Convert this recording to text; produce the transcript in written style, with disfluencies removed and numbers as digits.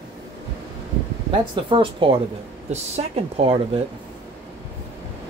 That's the first part of it. The second part of it